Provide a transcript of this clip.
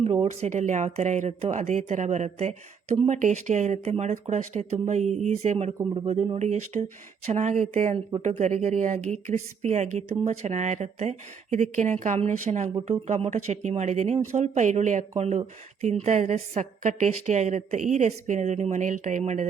Road ಸೈಡಲ್ಲಿ ಯಾವ ಥರ ಇರುತ್ತೋ ಅದೇ ಥರ ಬರುತ್ತೆ. ತುಂಬ ಟೇಸ್ಟಿಯಾಗಿರುತ್ತೆ. ಮಾಡೋದು ಕೂಡ ಅಷ್ಟೇ ತುಂಬ ಈಸಿಯಾಗಿ ಮಾಡ್ಕೊಂಬಿಡ್ಬೋದು. ನೋಡಿ ಎಷ್ಟು ಚೆನ್ನಾಗೈತೆ ಅಂದ್ಬಿಟ್ಟು ಗರಿ ಗರಿಯಾಗಿ ಕ್ರಿಸ್ಪಿಯಾಗಿ ತುಂಬ ಚೆನ್ನಾಗಿರುತ್ತೆ. ಇದಕ್ಕೆ ನಾನು ಕಾಂಬಿನೇಷನ್ ಆಗಿಬಿಟ್ಟು ಟೊಮೊಟೊ ಚಟ್ನಿ ಮಾಡಿದ್ದೀನಿ. ಒಂದು ಸ್ವಲ್ಪ ಈರುಳ್ಳಿ ಹಾಕ್ಕೊಂಡು ತಿಂತಾಯಿದ್ರೆ ಸಖತ್ ಟೇಸ್ಟಿಯಾಗಿರುತ್ತೆ. ಈ ರೆಸಿಪಿ ಏನಾದರೂ ನೀವು ಮನೆಯಲ್ಲಿ ಟ್ರೈ ಮಾಡಿದ್ರೆ.